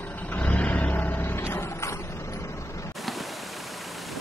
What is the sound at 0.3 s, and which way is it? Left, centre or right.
Vehicle, left.